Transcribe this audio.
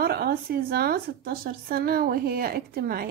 A 16 ans، 16 سنة، وهي اجتماعية.